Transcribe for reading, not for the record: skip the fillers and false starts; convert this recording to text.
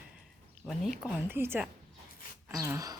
วันนี้ก่อนที่จะ